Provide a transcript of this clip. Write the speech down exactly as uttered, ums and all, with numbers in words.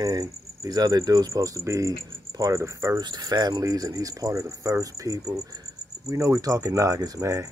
And these other dudes supposed to be part of the first families, and he's part of the first people. We know we talking Nagas, man.